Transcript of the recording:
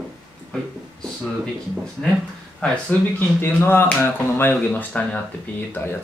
はい、数尾筋ですね。はい、数尾筋っていうのはこの眉毛の下にあってピーッとあるやつ。